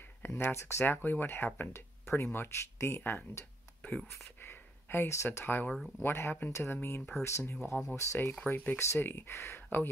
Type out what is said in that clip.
And that's exactly what happened. Pretty much the end. Poof. Hey, said Tyler, what happened to the mean person who almost ate Great Big City? Oh.